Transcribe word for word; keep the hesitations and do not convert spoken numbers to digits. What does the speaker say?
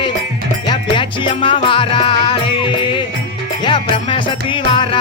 ஏ பேச்சியம்மா வாராளே, ஏ பிரம்மசக்தி வாரா.